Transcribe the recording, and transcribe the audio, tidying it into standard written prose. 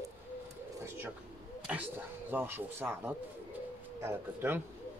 Ezt csak ezt az alsó szálat elkötöm.